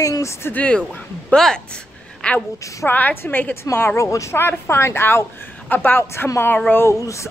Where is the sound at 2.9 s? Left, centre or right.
Left.